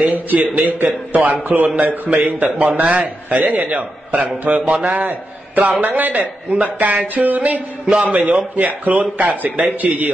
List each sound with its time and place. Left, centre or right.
0.7 s a man's voice: right
4.6 s a man's voice: centre
5.6 s speech: right
7.8 s a man's voice: centre
8.1 s speech: right